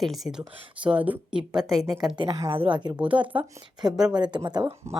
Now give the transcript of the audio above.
ತಿಳಿಸಿದರು. ಸೊ ಅದು 25ನೇ ಕಂತಿನ ಹಣ ಆದರೂ ಆಗಿರ್ಬೋದು ಅಥವಾ ಫೆಬ್ರವರಿ ಅಥವಾ.